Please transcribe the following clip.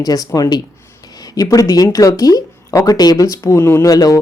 చేసుకోండి. ఇప్పుడు దీంట్లోకి 1 టేబుల్ స్పూన్ నూనెలో